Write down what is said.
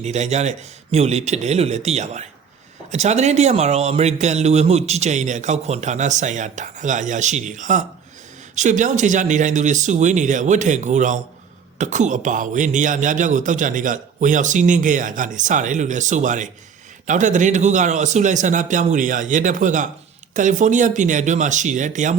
နေထိုင်ကြတဲ့မြို့လေးဖြစ်တယ်လို့လည်းသိရပါတယ်။အခြားသတင်းတရပ်မှာတော့ American လူဝင်မှုကြီးကြပ်ရေးနဲ့အကောက်ခွန်ဌာနဆိုင်ရာဌာနကအရာရှိတွေကရွှေ့ပြောင်းအခြေချနေထိုင်သူတွေစုဝေးနေတဲ့အဝတ်ထည်ဂိုဒေါင်တစ်ခုအပါအဝင်နေရာအများပြားကိုသောကြာနေ့ကဝင်ရောက်စီးနင်းခဲ့ရာကနေစတယ်လို့လည်းဆိုပါတယ်။နောက်ထပ်သတင်းတစ်ခုကတော့အစုလိုက်ဆန္ဒပြမှုတွေကရဲတပ်ဖွဲ့ကကယ်လီဖိုးနီးယားပြည်နယ်အတွင်းမှာရှိတဲ့တရားမ